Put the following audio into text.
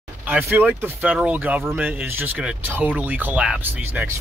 I feel like the federal government is just going to totally collapse these next